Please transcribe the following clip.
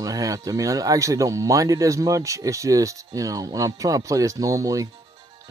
I have to. I mean, I actually don't mind it as much. It's just, you know, when I'm trying to play this normally,